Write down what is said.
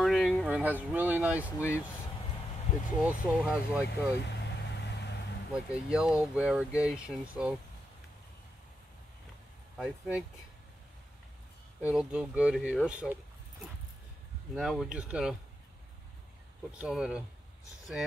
Burning and has really nice leaves. It also has like a yellow variegation, so I think it'll do good here. So now we're just gonna put some of the sand.